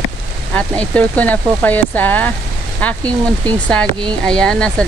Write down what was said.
At naitour ko na po kayo sa aking munting saging. Ayan, nasa